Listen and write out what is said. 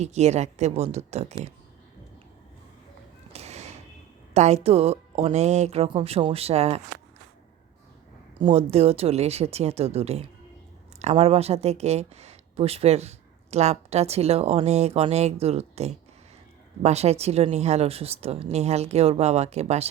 টিকিয়ে রাখতে বন্ধুত্বকে। তাই তো অনেক রকম সমস্যা মধ্যেও চলে এসেছি এত দূরে। আমার বাসা থেকে পুষ্পের ক্লাবটা ছিল অনেক অনেক দূরত্বে। বাসায় ছিল নিহাল অসুস্থ, নিহালকে ওর বাবাকে বাসায়।